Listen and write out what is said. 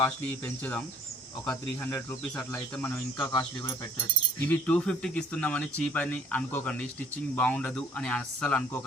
Costly పెంచుదాం. ఒక 300 rupees అట్లా అయితే మనం ఇంకా కాస్ట్లీ కూడా పెట్టవచ్చు. ఇవి 250కి ఇస్తున్నామని చీప్ అని అనుకోకండి, స్టిచ్చింగ్ బాగుండదు అని అస్సలు అనుకోకండి.